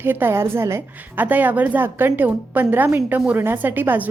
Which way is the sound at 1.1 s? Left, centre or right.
Right.